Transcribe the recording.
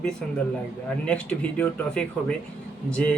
খুবই সুন্দর লাগবে। আর next video topic হবে যে।